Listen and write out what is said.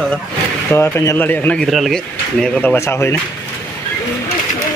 ᱛᱚ ᱟᱯᱮ ᱧᱮᱞ ᱫᱟᱲᱮᱭᱟᱜ ᱠᱟᱱᱟ ᱜᱤᱫᱽᱨᱟᱹ ᱞᱟᱹᱜᱤᱫ ᱱᱤᱭᱟᱹ ᱠᱚᱫᱚ ᱵᱟᱪᱷᱟᱣ ᱦᱩᱭᱱᱟ᱾